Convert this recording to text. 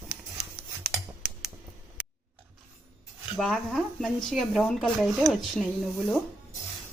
బాగా మంచిగా brown colour అయితే వచ్చినాయి నువ్వులు.